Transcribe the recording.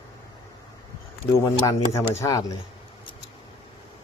ดูมันมีธรรมชาติเลย